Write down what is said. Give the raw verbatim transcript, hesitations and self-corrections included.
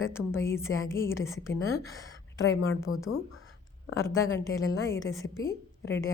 ತುಂಬ ಈಸಿಯಾಗಿ ಈ ರೆಸಿಪಿನ ಟ್ರೈ ಮಾಡ್ಬೋದು. ಅರ್ಧ ಗಂಟೆಯಲ್ಲೆಲ್ಲ ಈ ರೆಸಿಪಿ ರೆಡಿ.